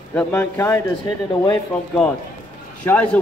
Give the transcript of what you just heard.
that mankind has hidden away from God, shies.